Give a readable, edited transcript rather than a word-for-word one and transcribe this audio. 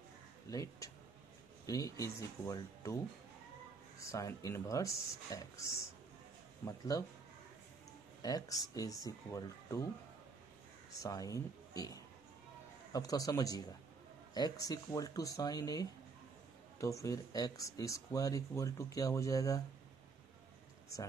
Let a is equal to sine inverse x, मतलब x is equal to sine a। अब तो समझिएगा, x equal to sine a तो फिर x square equal to क्या हो जाएगा?